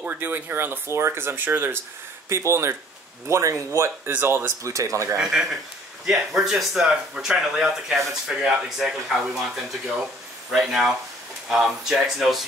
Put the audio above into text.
We're doing here on the floor, because I'm sure there's people and they're wondering what is all this blue tape on the ground. Yeah, we're just we're trying to lay out the cabinets, figure out exactly how we want them to go right now. Jax knows.